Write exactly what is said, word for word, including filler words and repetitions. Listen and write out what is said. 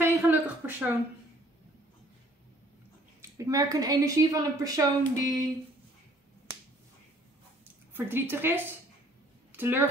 Geen gelukkig persoon. Ik merk een energie van een persoon die verdrietig is, teleurgesteld.